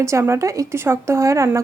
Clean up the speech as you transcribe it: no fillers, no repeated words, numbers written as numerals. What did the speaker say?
চামড়াটা একটু শক্ত হয়ে রান্না।